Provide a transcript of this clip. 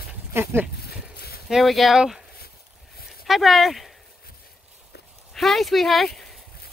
There we go. Hi, Briar. Hi, sweetheart.